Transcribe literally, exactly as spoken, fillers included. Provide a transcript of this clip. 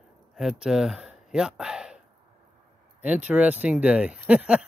That, uh, yeah, interesting day.